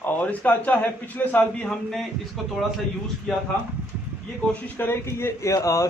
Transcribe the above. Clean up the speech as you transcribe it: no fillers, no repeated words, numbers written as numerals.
और इसका अच्छा है, पिछले साल भी हमने इसको थोड़ा सा यूज़ किया था। ये कोशिश करें कि ये